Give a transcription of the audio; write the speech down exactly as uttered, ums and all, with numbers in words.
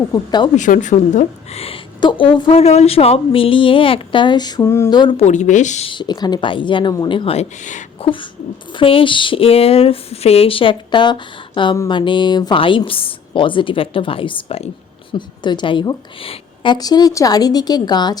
পুকুরটাও ভীষণ সুন্দর। তো ওভারঅল সব মিলিয়ে একটা সুন্দর পরিবেশ এখানে পাই যেন মনে হয়। খুব fresh air, fresh একটা মানে ভাইবস, পজিটিভ একটা ভাইবস পাই। তো যাই হোক, অ্যাকচুয়ালি চারিদিকে গাছ।